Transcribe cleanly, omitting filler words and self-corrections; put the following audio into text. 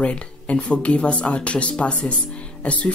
Bread, and forgive us our trespasses, as we